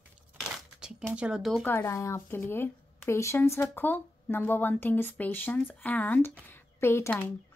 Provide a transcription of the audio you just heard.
ठीक है, चलो दो कार्ड आए हैं आपके लिए। पेशेंस रखो, number one thing is patience and pay time.